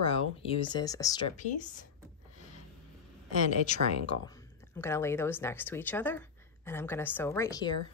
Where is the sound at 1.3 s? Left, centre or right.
Left.